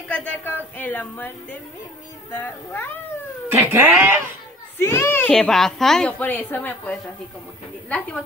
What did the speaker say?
Encontré con el amor de mi vida. ¡Wow! ¿Qué qué? Sí. ¿Qué pasa? Yo por eso me he puesto así como que... Lástima.